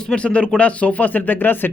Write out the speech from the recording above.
Customers అందరూ కూడా sofa set దగ్గర.